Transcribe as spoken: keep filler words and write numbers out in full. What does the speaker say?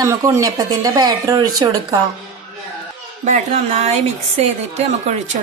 നമുക്ക് ഉണ്ണിയപ്പത്തിന്റെ ബാറ്റർ ഒഴിച്ചു കൊടുക്കാം. ബാറ്റർ നന്നായി മിക്സ് ചെയ്തിട്ട് നമുക്ക് ഒഴിച്ചു.